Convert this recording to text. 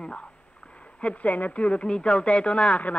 Nou, het zijn natuurlijk niet altijd onaangename.